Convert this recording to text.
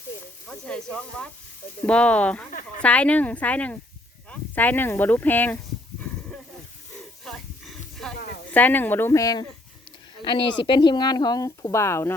เขาใช้สองวัด บ่ ซ้ายหนึ่ง ซ้ายหนึ่ง ซ้ายหนึ่ง บ่รูปแฮง ซ้ายหนึ่งบ่รูปแฮง อันนี้สิเป็นทีมงานของผู้บ่าวเนาะ